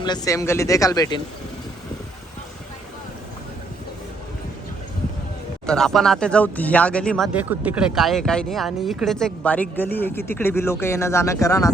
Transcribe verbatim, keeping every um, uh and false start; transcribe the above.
Same गली देखायला भेटेन. तर आपण आता जाऊ ह्या गलीमध्ये, देखू तिकडे काय आहे काय नाही. आणि इकडेच एक बारीक गली आहे की तिकडे बी लोक येणं जाणं करा ना.